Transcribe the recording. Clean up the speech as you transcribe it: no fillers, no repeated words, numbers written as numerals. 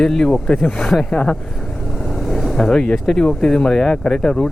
ಎಲ್ಲಿ ಹೋಗ್ತಾಯಿದ್ದೀವಿ ಮರೆಯ? ಅದ್ರ ಎಷ್ಟೊತ್ತಿಗೆ ಹೋಗ್ತಿದ್ದೀವಿ ಮರೆಯ? ಕರೆಕ್ಟಾಗಿ ರೂಟ್.